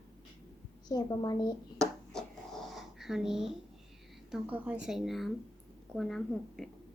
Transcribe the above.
โอเคประมาณนี้ คราวนี้ ต้องค่อยๆใส่น้ำกลัวน้ำหกเนี่ย